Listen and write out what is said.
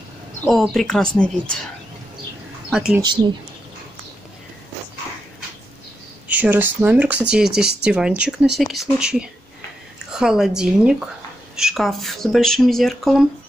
О, прекрасный вид. Отличный. Еще раз номер. Кстати, есть здесь диванчик на всякий случай. Холодильник. Шкаф с большим зеркалом.